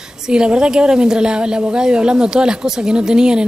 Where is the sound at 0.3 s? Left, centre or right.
Centre.